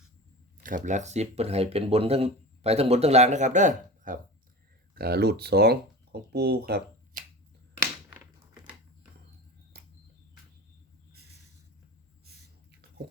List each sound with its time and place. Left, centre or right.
0.6 s speech: right